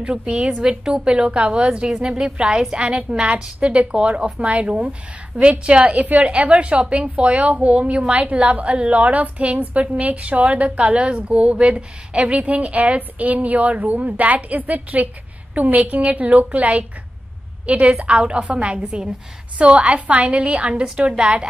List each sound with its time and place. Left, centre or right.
0.0 s a woman's voice: right